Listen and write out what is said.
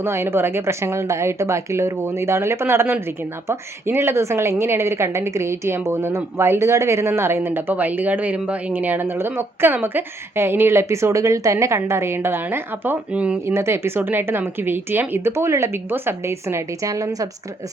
അതിന് പുറകെ പ്രശ്നങ്ങളുണ്ടായിട്ട് ബാക്കിയുള്ളവർ പോകുന്നു. ഇതാണല്ലോ ഇപ്പോൾ നടന്നുകൊണ്ടിരിക്കുന്നത്. അപ്പോൾ ഇനിയുള്ള ദിവസങ്ങൾ എങ്ങനെയാണ് ഇവർ കണ്ടന്റ് ക്രിയേറ്റ് ചെയ്യാൻ പോകുന്നതെന്നും വൈൽഡ് കാർഡ് വരുന്നെന്ന് അറിയുന്നുണ്ട്. അപ്പോൾ വൈൽഡ് കാർഡ് വരുമ്പോൾ എങ്ങനെയാണെന്നുള്ളതും ഒക്കെ നമുക്ക് ഇനിയുള്ള എപ്പിസോഡുകളിൽ തന്നെ കണ്ടറിയേണ്ടതാണ്. അപ്പോൾ ഇന്നത്തെ എപ്പിസോഡിനായിട്ട് നമുക്ക് വെയിറ്റ് ചെയ്യാം. ഇതുപോലുള്ള ബിഗ് ബോസ് അപ്ഡേറ്റ്സിനായിട്ട് ഈ ചാനലൊന്ന്.